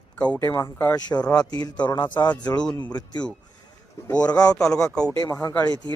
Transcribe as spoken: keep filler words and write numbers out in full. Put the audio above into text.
कवठे महांकाळ शहरातील तरुणाचा जळून मृत्यू. बोरगाव, तालुका कवठे महांकाळ येथील.